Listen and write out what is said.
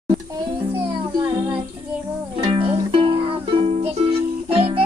এই যে আমার মাতৃভূমি, এই যে আমার দেশ, এই।